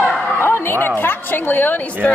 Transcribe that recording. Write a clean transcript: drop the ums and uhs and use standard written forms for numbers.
Oh, Nina catching Leonie's throw.